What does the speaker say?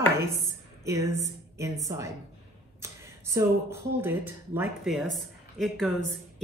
Rice is inside. So hold it like this. It goes.